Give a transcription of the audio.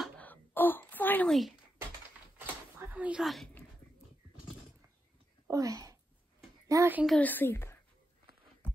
Oh, finally! Finally got it. Okay. Now I can go to sleep.